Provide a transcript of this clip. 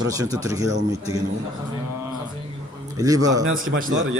Проценті тіркеле алмайды деген ғой. Либо Армянский машиналар.